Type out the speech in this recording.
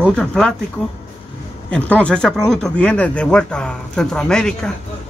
Producto plástico. Entonces ese producto viene de vuelta a Centroamérica.